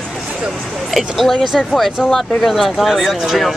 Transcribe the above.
It's like I said before, it's a lot bigger than I thought it was going to be.